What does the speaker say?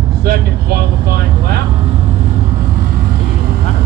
Second qualifying lap.